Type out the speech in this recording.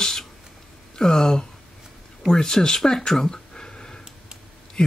Where it says spectrum, you